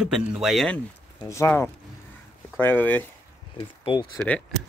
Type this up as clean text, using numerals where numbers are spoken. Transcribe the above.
Have been the way in as well. But clearly they've bolted it.